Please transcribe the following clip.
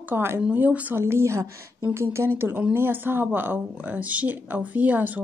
انه يوصل ليها. يمكن كانت الأمنية صعبة أو شيء أو فيها.